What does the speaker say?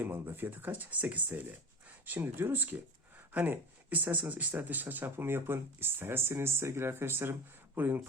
Malının da fiyatı kaç? 8 TL. Şimdi diyoruz ki hani isterseniz içler dışlar çarpımı yapın. İsterseniz sevgili arkadaşlarım buranın